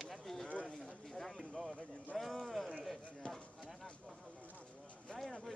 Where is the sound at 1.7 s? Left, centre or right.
Left.